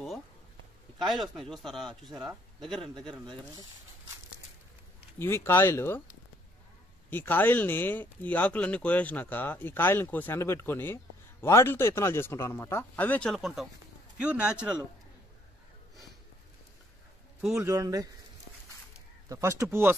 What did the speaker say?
ఈ కాయలు వస్తున్నాయి చూస్తారా? చూసారా? దగ్గర రండి, దగ్గర రండి, దగ్గర రండి. ఇవి కాయలు. ఈ కాయల్ని, ఈ ఆకులన్నీ కోసేసినాక ఈ కాయల్ని కోసి ఎండబెట్టుకొని వాటితో విత్తనాలు చేసుకుంటాం అనమాట. అవే చల్లుకుంటాం. Pure natural. పువ్వులు చూడండి, ఫస్ట్ పువ్వు.